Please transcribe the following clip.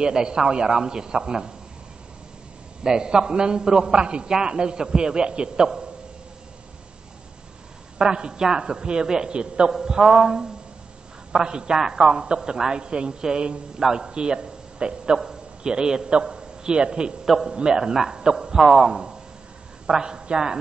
ដែលសោយអារម្មណ៍ជាសុខនឹង ដែលសុខនឹងព្រោះប្រសិចានូវសភាវៈជាទុក្ខ ប្រសិចាសភាវៈជាទុក្ខផង ប្រសិចាកងទុក្ខទាំងឡាយផ្សេងផ្សេង ដោយជាតិទុក្ខ ជារាទុក្ខ ជាធិទុក្ខ មរណៈទុក្ខផង ប្រសិចា។